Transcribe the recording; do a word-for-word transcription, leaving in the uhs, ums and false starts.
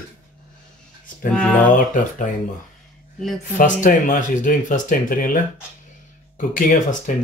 Spent lot of time. Looks First time, she is doing first time, தெரியும்ல? குக்கிங்கே first time.